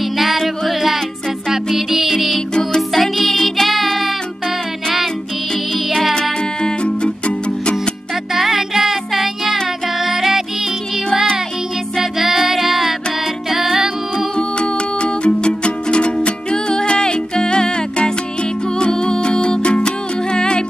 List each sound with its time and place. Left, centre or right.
0.2 s music: centre
2.1 s music: centre
6.6 s music: left
8.4 s music: centre
12.0 s music: centre
14.1 s music: left